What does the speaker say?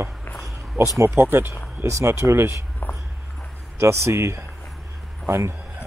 Osmo Pocket ist natürlich, dass sie ein